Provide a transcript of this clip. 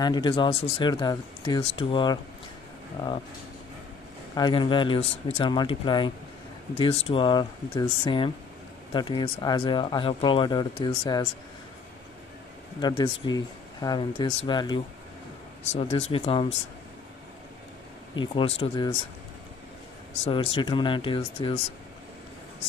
And it is also said that these two are eigenvalues which are multiplying. These two are the same, that is, as I have provided this as, let this be having this value, so this becomes equals to this, so its determinant is this.